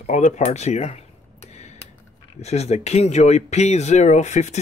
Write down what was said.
All the parts here. This is the Kinjoy P056.